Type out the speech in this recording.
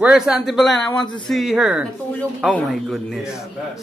Where's Auntie Belen? I want to see her. Natulog. Oh my goodness.